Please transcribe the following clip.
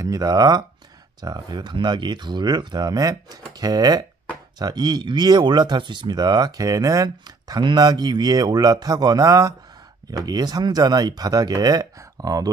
됩니다. 자, 그리고 당나귀 둘, 그 다음에 개. 자, 이 위에 올라탈 수 있습니다. 개는 당나귀 위에 올라타거나 여기 상자나 이 바닥에.